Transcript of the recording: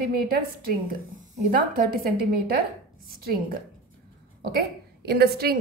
Metre string. இதுதான் 30 centimetre string. Okay, இந்த string.